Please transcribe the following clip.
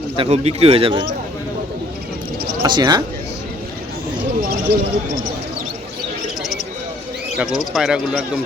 দেখো বিক্রি হয়ে যাবে। আসি। হ্যাঁ, দেখো পায়রাগুলো একদম।